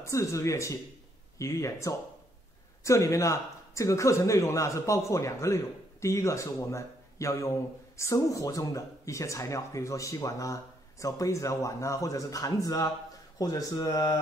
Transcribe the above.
自制乐器与演奏。这里面呢，这个课程内容呢是包括两个内容。第一个是我们要用生活中的一些材料，比如说吸管啊、杯子啊、碗啊，或者是坛子啊，或者是。